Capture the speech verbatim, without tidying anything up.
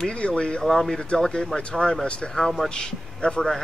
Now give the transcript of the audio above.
Immediately allow me to delegate my time as to how much effort I